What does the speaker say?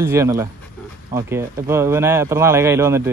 ആണല്ലേ? ഓക്കെ. ഇപ്പോൾ ഇവനെ എത്ര നാളെ കയ്യിൽ വന്നിട്ട്?